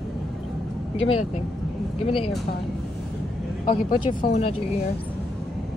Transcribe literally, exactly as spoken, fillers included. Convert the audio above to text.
Give me the thing. Give me the AirPod. Okay, put your phone at your ears.